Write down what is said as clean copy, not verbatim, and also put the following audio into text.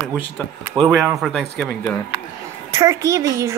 We should. What are we having for Thanksgiving dinner? Turkey, the usual.